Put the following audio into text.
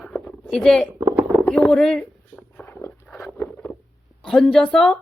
이제 요거를 건져서.